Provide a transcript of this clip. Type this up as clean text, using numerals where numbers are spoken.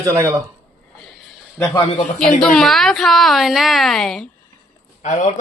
চলে গেল। দেখো আমি কত খালি করে কিন্তু মার খাওয়া হয় নাই। আর ওর।